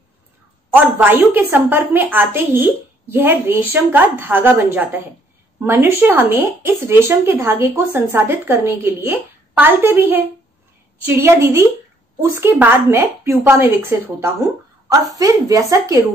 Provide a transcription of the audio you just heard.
और वायु के संपर्क में आते ही यह रेशम का धागा बन जाता है। मनुष्य हमें इस रेशम के धागे को संसाधित करने के लिए पालते भी हैं। चिड़िया दीदी, उसके बाद मैं प्यूपा में विकसित होता हूं और फिर वयस्क के रूप।